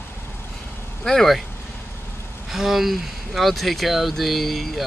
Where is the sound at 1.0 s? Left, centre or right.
Centre.